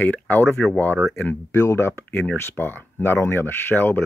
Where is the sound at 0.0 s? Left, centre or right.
Left.